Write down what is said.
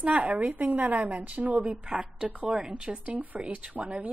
Not everything that I mention will be practical or interesting for each one of you.